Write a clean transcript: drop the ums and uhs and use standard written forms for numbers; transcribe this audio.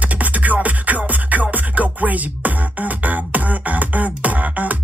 Go crazy.